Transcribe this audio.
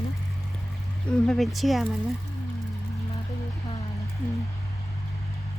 มันเป็นเชื่อมันนะ มาก็ยูคานะ อืม